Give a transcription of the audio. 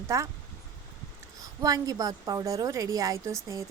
Vangibath powder ready ಆಯಿತು ಸ್ನೇಹಿತರೆ.